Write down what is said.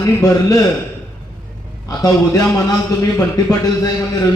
भरलं. आता उद्या म्हणाल तुम्ही बंटी पाटील साहेब आणि रवी.